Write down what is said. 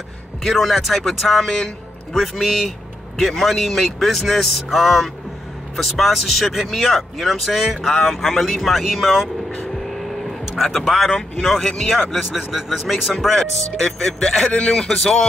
Get on that type of timing with me, get money, make business. For sponsorship, hit me up. You know what I'm saying? I'm gonna leave my email at the bottom. You know, hit me up. Let's make some bread. If the editing was all